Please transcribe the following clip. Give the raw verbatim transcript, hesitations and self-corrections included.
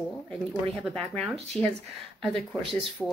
And you already have a background. She has other courses for.